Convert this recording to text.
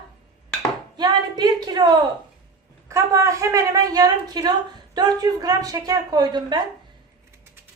Yani 1 kilo kabağa hemen hemen yarım kilo 400 gram şeker koydum ben.